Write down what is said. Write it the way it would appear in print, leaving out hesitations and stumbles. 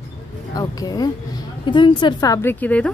Okay, ಇದು sir fabric ಇದೆ ಇದು?